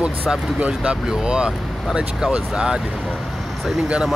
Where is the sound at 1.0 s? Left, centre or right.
Right.